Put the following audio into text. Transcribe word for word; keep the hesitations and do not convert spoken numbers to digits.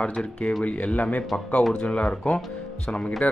Charger, cable எல்லாமே பக்கா ஒரிஜினலாக இருக்கும். ஸோ நம்மக்கிட்ட.